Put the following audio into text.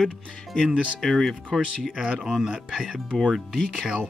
In this area, of course, you add on that pegboard decal.